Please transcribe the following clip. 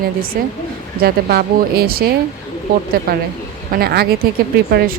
দিছে, যাতে বাবু এসে পড়তে পারে, মানে আগে থেকে প্রিপারেশন।